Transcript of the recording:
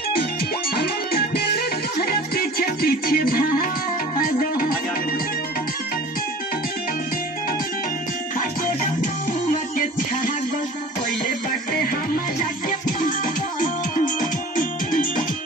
हम तो दिल तोहरा पीछे पीछे भागो। आगे आगे। तोरा पौआ के छागल पहिले बाटे हमरा के पागल।